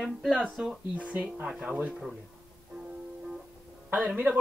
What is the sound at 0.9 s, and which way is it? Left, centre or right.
Speech, centre.